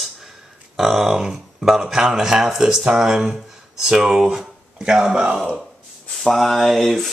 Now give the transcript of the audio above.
About a pound and a half this time. So I got about 5.